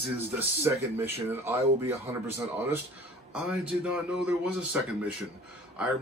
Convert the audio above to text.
This is the second mission, and I will be 100% honest, I did not know there was a second mission. I